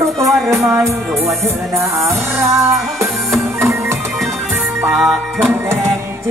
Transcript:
รู้ตัวหรือไม่ว่าเธอน่ารัก ปากเธอแดง